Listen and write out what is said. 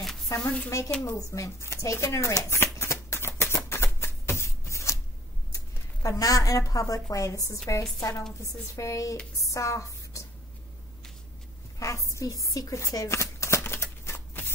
Someone's making movement, taking a risk. But not in a public way. This is very subtle. This is very soft. Has to be secretive.